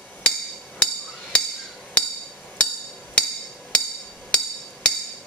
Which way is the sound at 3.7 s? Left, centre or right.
Left.